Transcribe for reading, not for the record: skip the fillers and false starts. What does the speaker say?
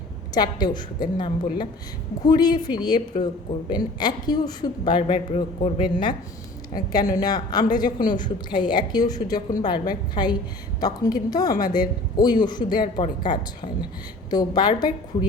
চারটে ওষুধের নাম বললাম। ঘুরিয়ে ফিরিয়ে প্রয়োগ করবেন, একই ওষুধ বারবার প্রয়োগ করবেন না। কেননা আমরা যখন ওষুধ খাই, একই ওষুধ যখন বারবার খাই তখন কিন্তু আমাদের ওই ওষুধে আর পরে কাজ হয় না। তো বারবার ঘুরিয়ে।